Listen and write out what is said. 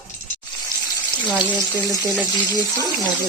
মাছগুলো তেলে তেলে দিয়ে দিয়েছি। মাছগুলো।